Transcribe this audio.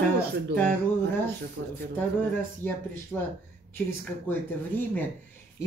Второй раз я пришла через какое-то время. И